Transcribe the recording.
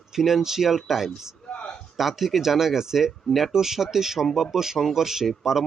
Financial Times. তা থেকে জানা গেছে, ন্যাটোর সাথে সম্ভাব্য সংঘর্ষে।